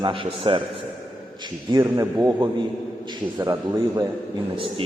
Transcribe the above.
Наше серце, чи вірне Богові, чи зрадливе і нестійке.